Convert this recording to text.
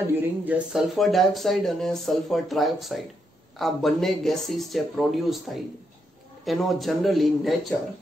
During જે sulphur dioxide અને sulphur trioxide, આ બંને ગેસીસ જે પ્રોડ્યુસ થાય એનો જનરલી નેચર.